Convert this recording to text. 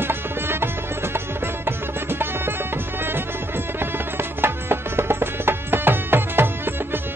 (no speech)